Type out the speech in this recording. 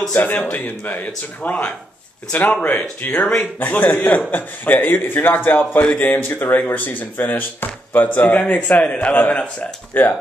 It's empty in May. It's a crime. It's an outrage. Do you hear me? Look at you. Yeah, if you're knocked out, play the games, get the regular season finished. But you got me excited. I love an upset. Yeah.